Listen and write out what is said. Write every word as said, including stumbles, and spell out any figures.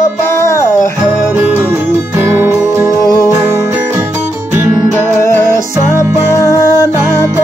थोपाहरूको। तिम्रा सपनाको।